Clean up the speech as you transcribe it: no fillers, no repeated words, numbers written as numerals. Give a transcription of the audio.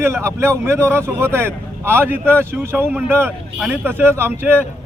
आपल्या उमेदवारासोबत आहेत. आज इथं शिवशाहू मंडळ आणि तसेच आमचे